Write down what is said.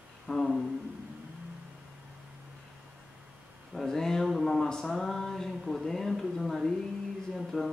Fazendo uma massagem por dentro do nariz e entrando.